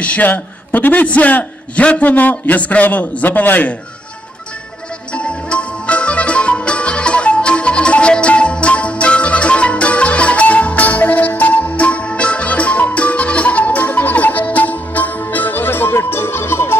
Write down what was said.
Подивіться, як воно яскраво запалає.